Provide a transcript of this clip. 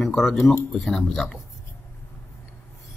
করার জন্য ওইখানে আমরা যাব।